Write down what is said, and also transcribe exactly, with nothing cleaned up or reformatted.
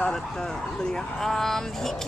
Out at uh, Lydia? Um, he.